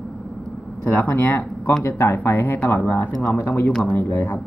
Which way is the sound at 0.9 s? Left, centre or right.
Left.